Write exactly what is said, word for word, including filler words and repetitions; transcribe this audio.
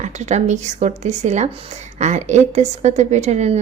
আটাটা মিক্স করতেছিলাম। আর এই তেজপাতা পিঠাটা।